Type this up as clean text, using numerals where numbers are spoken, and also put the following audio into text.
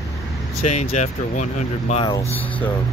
Change after 100 miles. So.